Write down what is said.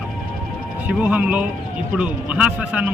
శివోహంలో ఇప్పుడు మహాశ్మశానం.